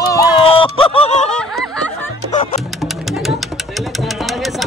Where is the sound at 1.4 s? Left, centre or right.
Centre.